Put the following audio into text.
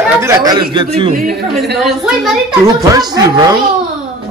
I think that is good too. Wait, Dude, who punched you, bro?